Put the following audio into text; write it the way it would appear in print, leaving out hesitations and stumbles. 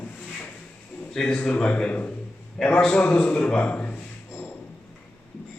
তৃতীয় চতুর্ভাগ গেল। এবার চতুর্থ চতুর্ভাগ।